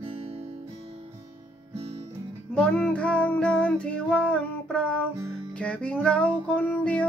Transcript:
บนทางเดินที่ว่างเปล่าแค่เพียงเราคนเดียว